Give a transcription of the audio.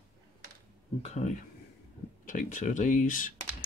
Okay, take two of these.